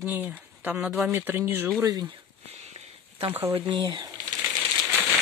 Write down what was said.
Там на 2 метра ниже уровень. Там холоднее.